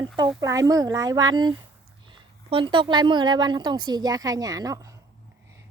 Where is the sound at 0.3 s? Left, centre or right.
Centre.